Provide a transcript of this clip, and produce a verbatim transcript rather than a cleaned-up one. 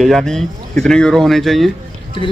यानी कितने यूरो होने चाहिए?